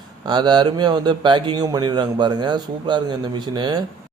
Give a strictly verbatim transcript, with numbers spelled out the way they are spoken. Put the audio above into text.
அதை அருமையாக வந்து பேக்கிங்கும் பண்ணிடுறாங்க பாருங்கள். சூப்பராக இருக்குங்க இந்த மிஷினு.